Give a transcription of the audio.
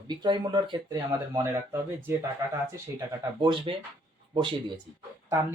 বিক্রয় মূল্যের ক্ষেত্রে আমাদের মনে রাখতে হবে যে টাকাটা আছে সেই টাকাটা বসবে, বসিয়ে দিয়েছি। তার।